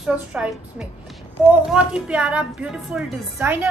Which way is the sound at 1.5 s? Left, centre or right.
Centre.